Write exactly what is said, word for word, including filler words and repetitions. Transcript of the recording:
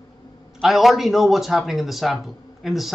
I already know what's happening in the sample. In the